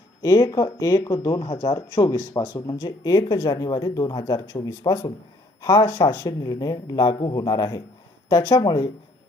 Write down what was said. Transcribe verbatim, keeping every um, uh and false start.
एक एक दोन हजार चोवीसपासून, म्हणजे एक जानेवारी दोन हजार चोवीसपासून हा शासन निर्णय लागू होणार आहे. त्याच्यामुळे.